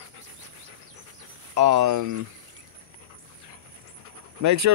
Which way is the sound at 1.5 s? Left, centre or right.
Right.